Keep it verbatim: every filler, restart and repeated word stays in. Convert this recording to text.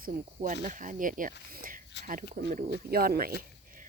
สมควรนะคะ เนี่ยเนี่ย พาทุกคนมาดูยอดใหม่